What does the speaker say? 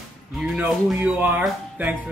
You know who you are. Thanks for